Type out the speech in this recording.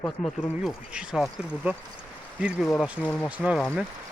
Kapatma durumu yok. 2 saattir burada bir bir orasının olmasına rağmen.